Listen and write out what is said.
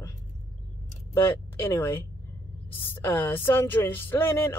But anyway, sun-drenched linen.